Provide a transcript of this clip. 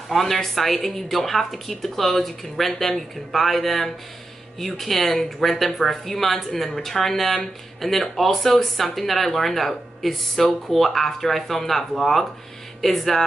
On their site, and you don't have to keep the clothes. You can rent them, you can buy them, you can rent them for a few months and then return them. And then also something that I learned that is so cool after I filmed that vlog is that